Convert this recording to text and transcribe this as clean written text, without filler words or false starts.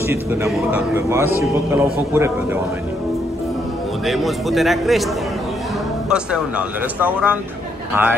Când ne-am urcat pe vas și văd că l-au făcut repede oamenii. Unde e mulți, puterea crește. Ăsta e un alt restaurant. Hai.